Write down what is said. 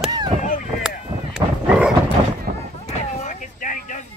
Oh yeah. Like his daddy does.